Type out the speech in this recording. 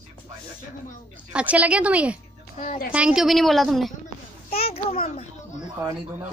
अच्छे लगे तुम्हें ये? Thank you भी नहीं बोला तुमने। Thank you mama. पानी दो ना।